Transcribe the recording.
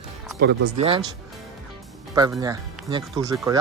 Sporo do zdjęć. Pewnie niektórzy kojarzą.